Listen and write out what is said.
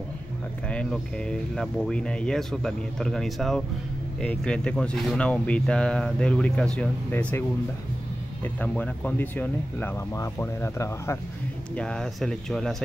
Acá en lo que es la bobina y eso también está organizado. El cliente consiguió una bombita de lubricación de segunda, está en buenas condiciones, la vamos a poner a trabajar. Ya se le echó el aceite.